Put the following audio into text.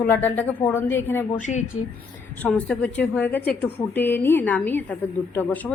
ছোলার ডালটাকে ফোড়ন দিয়ে এখানে বসিয়েছি, সমস্ত কিছু হয়ে গেছে, একটু ফুটিয়ে নিয়ে নামিয়ে তারপর দুধটা বসাবো।